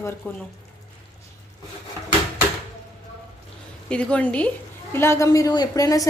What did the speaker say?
వరకును. ఇదిగోండి, ఇలాగ మీరు ఎప్పుడైనా సరే.